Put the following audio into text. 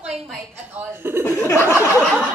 Kayong mic at all.